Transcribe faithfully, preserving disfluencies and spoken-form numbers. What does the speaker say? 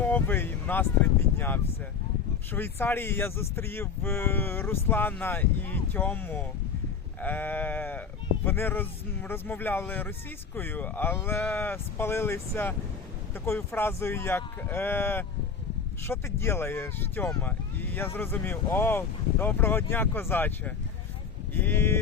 Мови, і настрій піднявся. В Швейцарії я зустрів е, Руслана і Тьому. Е, Вони роз, розмовляли російською, але спалилися такою фразою, як е, "Що ти робиш, Тьома?" І я зрозумів: о, доброго дня, козаче. І